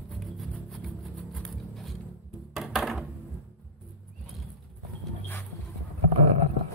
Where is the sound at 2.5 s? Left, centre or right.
Centre.